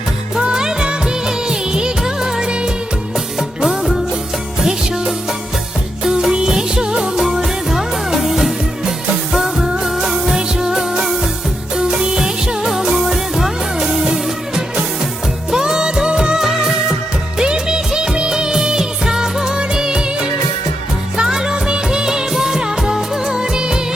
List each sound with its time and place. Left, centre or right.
0.3 s music of bollywood: centre
3.6 s music: centre
6.1 s music: centre
16.4 s music of bollywood: centre
21.2 s music of bollywood: centre